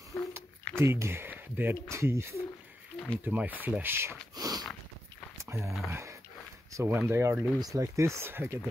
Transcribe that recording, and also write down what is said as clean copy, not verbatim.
dig their teeth into my flesh. So when they are loose like this, I get the